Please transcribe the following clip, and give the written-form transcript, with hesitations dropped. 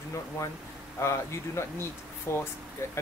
Do not want, you do not need for.